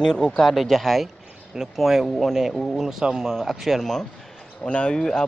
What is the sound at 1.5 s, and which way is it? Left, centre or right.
Speech, centre.